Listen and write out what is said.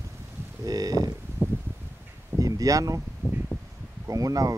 Indiano con una